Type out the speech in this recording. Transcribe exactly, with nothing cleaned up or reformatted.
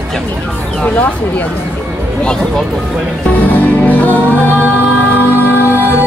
We lost already.